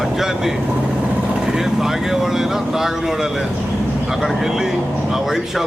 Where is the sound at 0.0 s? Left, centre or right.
Centre.